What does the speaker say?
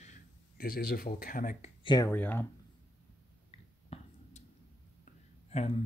This is a volcanic area, and